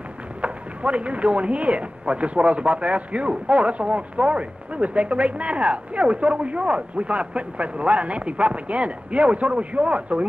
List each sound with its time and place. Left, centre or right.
0.4 s speech: right